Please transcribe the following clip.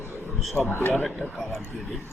সবগুলার একটা কালার দিয়ে দিই।